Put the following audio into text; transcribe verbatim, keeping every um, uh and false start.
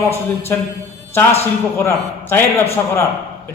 দিচ্ছেন চা শিল্প করার, চায়ের ব্যবসা করার।